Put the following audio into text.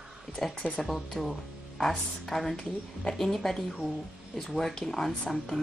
It's accessible to us currently, but anybody who is working on something.